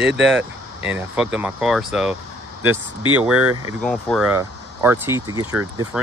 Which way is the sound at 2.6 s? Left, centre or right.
Right.